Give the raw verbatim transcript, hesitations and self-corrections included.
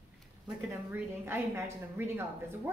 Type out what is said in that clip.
Look at him reading. I imagine him reading all of his work.